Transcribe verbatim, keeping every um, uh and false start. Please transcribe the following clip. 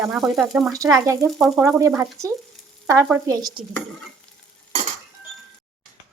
আমার হয়তো একদম মাছটার আগে আগে খড়খড়া করে ভাজছি, তারপর পেঁয়াজটি দিছি।